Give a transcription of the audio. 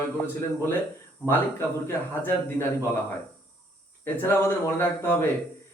করেছিলেন বলে মালিক কাফুরকে হাজার দিনারি বলা হয়। এছাড়া আমাদের মনে রাখতে হবে,